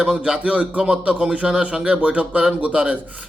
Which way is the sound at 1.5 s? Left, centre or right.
Right.